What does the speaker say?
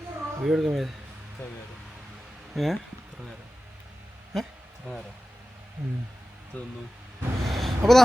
Video എടുക്കാൻ. ഏ? അപ്പോൾ.